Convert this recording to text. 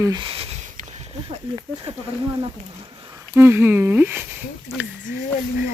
Опа, і стежка повернула направо. Угу. Тут везде.